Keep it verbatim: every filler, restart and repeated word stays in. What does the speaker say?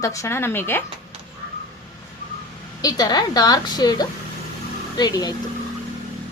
ತಕ್ಷಣ ನಮಗೆ ಈ ಥರ dark shade ready ಆಯಿತು.